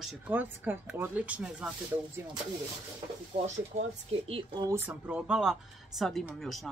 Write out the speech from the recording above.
Je kocka, odlična je, znate da uzimam uvek kokošje kocke i ovu sam probala, sad imam još.